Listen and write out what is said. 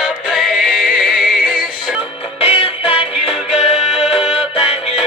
Place. Is thank you, girl, thank you.